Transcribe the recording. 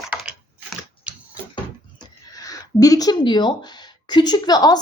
Birikim diyor. Küçük ve az